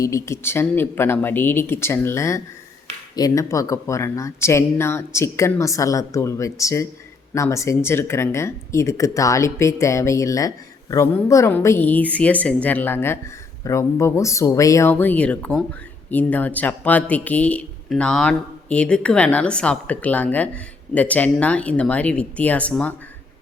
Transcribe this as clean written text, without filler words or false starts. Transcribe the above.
DD kitchen. இப்போ நம்ம DD கிச்சனில் என்ன பார்க்க போகிறோன்னா, சென்னா சிக்கன் மசாலா தூள் வச்சு நாம் செஞ்சுருக்கிறோங்க. இதுக்கு தாளிப்பே தேவையில்லை. ரொம்ப ரொம்ப ஈஸியாக செஞ்சிடலாங்க. ரொம்பவும் சுவையாகவும் இருக்கும். இந்த சப்பாத்திக்கு நான் எதுக்கு வேணாலும் சாப்பிட்டுக்கலாங்க. இந்த சென்னா இந்த மாதிரி வித்தியாசமாக.